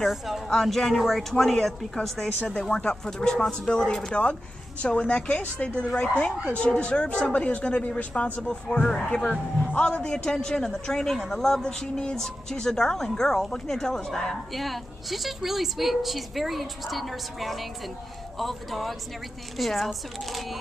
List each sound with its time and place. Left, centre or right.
0.5 s speech: centre; by 8.1 s left
8.1 s speech: centre